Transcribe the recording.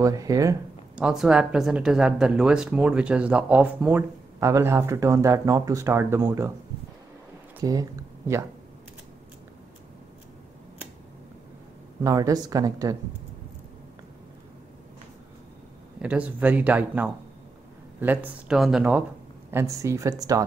Over here. Also at present it is at the lowest mode, which is the off mode. I will have to turn that knob to start the motor. Okay, yeah. Now it is connected. It is very tight now. Let's turn the knob and see if it starts.